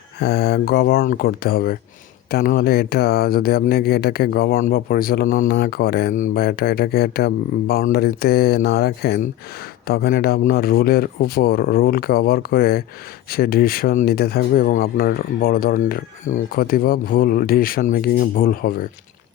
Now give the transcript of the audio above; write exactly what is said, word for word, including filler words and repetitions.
Govern করতে হবে। তা নাহলে এটা যদি আপনি এটাকে গভর্ন বা পরিচালনা না করেন বা এটা এটাকে একটা বাউন্ডারিতে না রাখেন, তখন এটা আপনার রুলের উপর রুলকে ওভার করে সে ডিসিশন নিতে থাকবে এবং আপনার বড় ধরনের ক্ষতি বা ভুল ডিসিশন মেকিংয়ে ভুল হবে।